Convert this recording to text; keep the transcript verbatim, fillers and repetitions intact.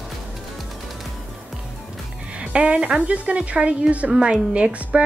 And I'm just gonna try to use my N Y X brush.